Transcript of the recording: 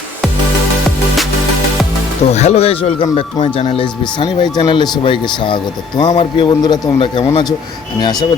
তো hello guys, welcome back to my channel SB Sunny ভাই চ্যানেলে সবাইকে স্বাগত। তো আমার প্রিয় বন্ধুরা, তোমরা কেমন আছো? আমি আশা করছি।